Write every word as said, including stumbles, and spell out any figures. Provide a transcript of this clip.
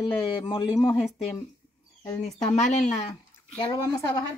Le molimos este el nixtamal en la... Ya lo vamos a bajar.